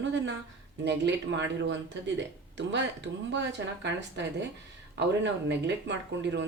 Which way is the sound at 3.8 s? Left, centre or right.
Right.